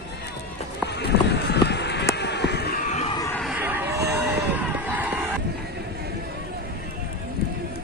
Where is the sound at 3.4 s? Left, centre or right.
Centre.